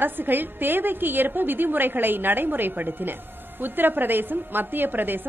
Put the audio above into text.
அரசுகள் தேவைக்கு ஏற்ப விதிமுறைகளை நடைமுறைப்படுத்தின. உத்தரப்பிரதேசம், மத்திய பிரதேசம்.